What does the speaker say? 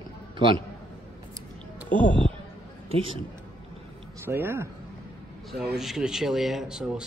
Come on. Oh, decent. So yeah. So we're just going to chill here. So we'll